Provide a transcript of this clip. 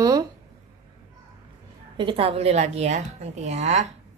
Ini kita beli lagi ya nanti ya.